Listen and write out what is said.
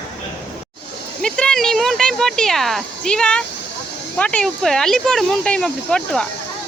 மித்ரன், நீ 3 டைம் போட்டியா? ஜீவா போட்டே உப்பு அள்ளி போடு. 3 டைம் அப்படி போட்டு வா.